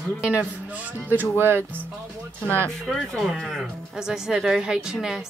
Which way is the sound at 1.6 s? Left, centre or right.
Centre.